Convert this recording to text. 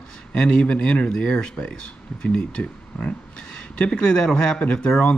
and even enter the airspace if you need to. All right. Typically that'll happen if they're on